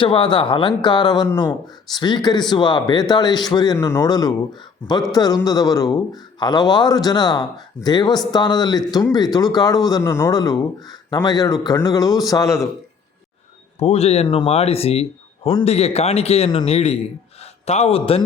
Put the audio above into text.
ವಿಶೇಷವಾದ ಅಲಂಕಾರವನ್ನು ಸ್ವೀಕರಿಸುವ ಬೇತಾಳೇಶ್ವರಿಯನ್ನು ನೋಡಲು ಭಕ್ತ ವೃಂದದವರು ಹಲವಾರು ಜನ ದೇವಸ್ಥಾನದಲ್ಲಿ ತುಂಬಿ ತುಳುಕಾಡುವುದನ್ನು ನೋಡಲು ನಮಗೆರಡು ಕಣ್ಣುಗಳೂ ಸಾಲದು. ಪೂಜೆಯನ್ನು ಮಾಡಿಸಿ ಹುಂಡಿಗೆ ಕಾಣಿಕೆಯನ್ನು ನೀಡಿ ತಾವು.